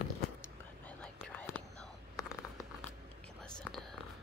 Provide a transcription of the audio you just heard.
But I like driving though. You can listen to